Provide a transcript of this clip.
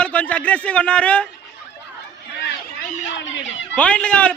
కొంచెం అగ్రెసివ్గా ఉన్నారు. పాయింట్లు కావాలి.